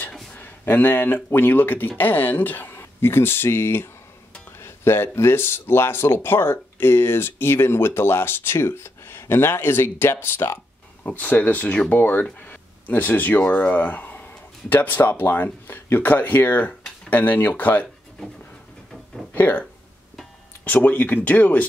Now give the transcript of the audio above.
And then when you look at the end, you can see that this last little part is even with the last tooth. And that is a depth stop. Let's say this is your board. This is your depth stop line. You'll cut here and then you'll cut here. So what you can do is